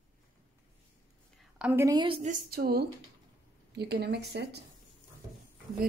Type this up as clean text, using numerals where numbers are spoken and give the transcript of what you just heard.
I'm gonna use this tool. You're gonna mix it.